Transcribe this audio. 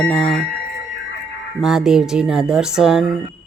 મહાદેવજીના દર્શન.